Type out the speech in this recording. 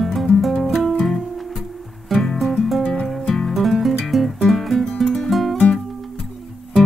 (no speech)